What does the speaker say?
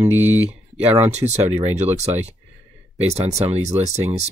Yeah, around 270 range it looks like, based on some of these listings.